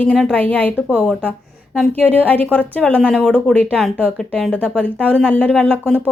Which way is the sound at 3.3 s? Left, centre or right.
Left.